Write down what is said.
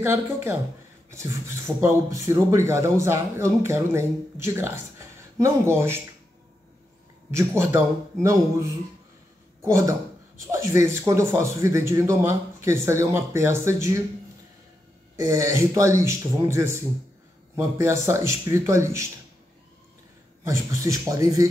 Claro que eu quero. Se for para ser obrigado a usar, eu não quero nem de graça. Não gosto de cordão, não uso cordão. Só às vezes quando eu faço vidente Lindomar, porque isso ali é uma peça de ritualista, vamos dizer assim, uma peça espiritualista. Mas vocês podem ver.